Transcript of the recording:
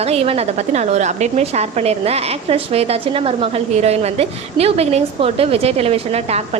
Even அதை பற்றி நான் ஒரு அப்டேட்மே ஷேர் பண்ணியிருந்தேன். ஆக்ட்ரஸ் ஸ்வேதா சின்ன மருமகள் ஹீரோயின் வந்து நியூ பிகினிங்ஸ் போட்டு விஜய் டெலிவிஷனை டேக்.